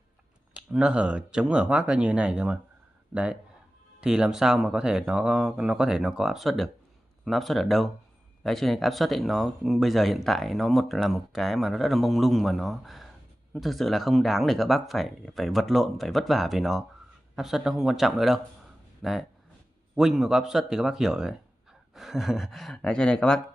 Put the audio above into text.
Nó hở trống hở hoác ra như thế này cơ mà. Đấy, thì làm sao mà có thể nó có áp suất được, nó áp suất ở đâu? Đấy, cho nên áp suất ấy nó bây giờ hiện tại nó là một cái mà nó rất là mông lung, mà nó thực sự là không đáng để các bác phải vật lộn, phải vất vả về nó. Áp suất nó không quan trọng nữa đâu. Đấy, wing mà có áp suất thì các bác hiểu rồi. Đấy, cho nên các bác.